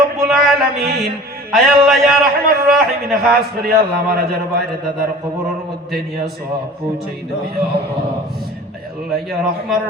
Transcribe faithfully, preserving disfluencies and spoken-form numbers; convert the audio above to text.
রব্বুল আলামিন, আয় আল্লাহ, ইয়া আরহামার রাহিমিন, খাস করে আল্লাহ আমার হাজার বাইরে দাদার কবরের মধ্যে নিয়ে সওয়াব পৌঁছাই দাও ইয়া আল্লাহ। আয় আল্লাহ, ইয়া আরহামার।